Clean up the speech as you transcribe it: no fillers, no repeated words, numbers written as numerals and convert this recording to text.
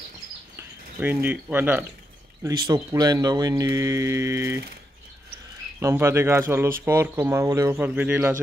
Quindi guardate, li sto pulendo, quindi non fate caso allo sporco, ma volevo far vedere la